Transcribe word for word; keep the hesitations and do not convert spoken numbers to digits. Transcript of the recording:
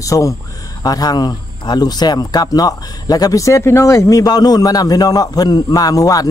ส่ง ทางลุงแซมกลับเนาะแล้วก็พิเศษพี่น้องเอ้ยมีเบานู่นมานำพี่น้องเนาะเพิ่นมาเมื่อวาน